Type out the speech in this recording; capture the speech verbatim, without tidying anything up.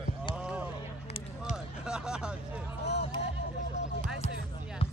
Oh, fuck. Shit. I serve, yes.